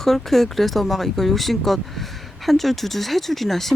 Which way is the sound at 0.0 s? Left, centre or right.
Centre.